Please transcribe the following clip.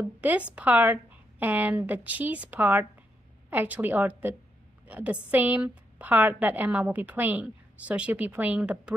This part and the cheese part actually are the same part that Emma will be playing. So she'll be playing the